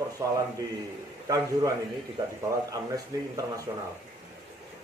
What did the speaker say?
Persoalan di Kanjuruhan ini tidak dibawa ke Amnesty Internasional.